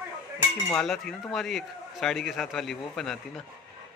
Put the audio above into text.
इसकी माला थी ना तुम्हारी एक साड़ी के साथ वाली, वो पहनाती ना।